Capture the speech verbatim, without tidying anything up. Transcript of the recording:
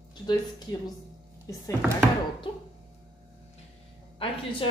De dois quilos e cem da Garoto. Aqui já